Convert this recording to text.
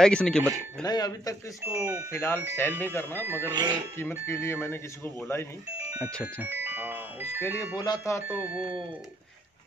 है किसने कीमत? नहीं, अभी तक इसको फिलहाल सेल नहीं करना, मगर कीमत के लिए मैंने किसी को बोला ही नहीं। अच्छा। हाँ, उसके लिए बोला था तो वो।